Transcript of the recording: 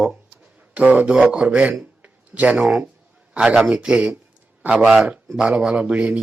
তো দোয়া করবেন যেন আগামীতে আবার ভালো ভালো ভিডিও নিয়ে।